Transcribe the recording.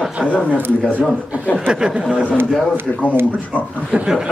Esa es mi explicación. La de Santiago es que como mucho.